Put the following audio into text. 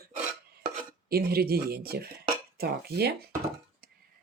Інгредієнтів. Так, є.